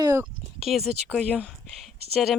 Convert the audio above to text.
Кізочкою з.